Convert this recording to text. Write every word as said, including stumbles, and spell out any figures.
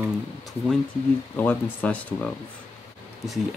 twenty eleven slash twelve. You see.